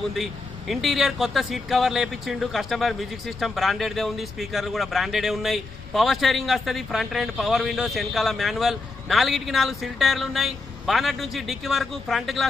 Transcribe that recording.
ఉంది. ఇంటీరియర్ కొత్త seat cover లేపించిండు customer. Music system బ్రాండెడ్దే ఉంది. స్పీకర్లు కూడా బ్రాండెడే ఉన్నాయి. పవర్ స్టీరింగ్ వస్తుంది. ఫ్రంట్ రెండు పవర్ విండోస్, వెనకాల మాన్యువల్. నాలుగిటికి నాలుగు సిల్ టైర్లు ఉన్నాయి. బానట్ నుంచి డిక్కి వరకు ఫ్రంట్ గ్లాస్.